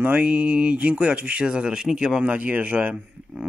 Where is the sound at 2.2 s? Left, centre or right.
Right.